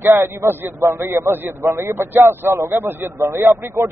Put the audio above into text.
क्या है जी, मस्जिद बन रही है, मस्जिद बन रही है, 50 साल हो गए मस्जिद बन रही है, अपनी कोठी।